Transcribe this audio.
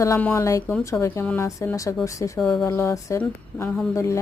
আসসালামু আলাইকুম, সবাই কেমন আছেন? আশা করছি সবাই ভালো আছেন। আলহামদুলিল্লাহ।